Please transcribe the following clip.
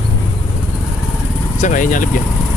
Bisa nggak ya nyalip ya?